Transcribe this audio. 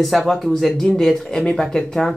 De savoir que vous êtes digne d'être aimé par quelqu'un.